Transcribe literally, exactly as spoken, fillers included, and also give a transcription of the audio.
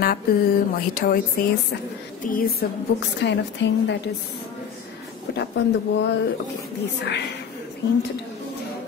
Apple, mojito it says. These books kind of thing that is put up on the wall. Okay, these are painted.